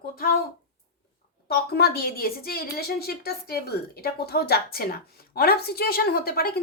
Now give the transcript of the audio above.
কোথাও তকমা দিয়ে দিয়েছে যে এই রিলেশনশিপটা স্টেবল, এটা কোথাও যাচ্ছে না। On of situation হতে পারে। কিন্তু।